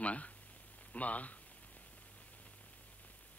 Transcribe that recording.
মা। মা।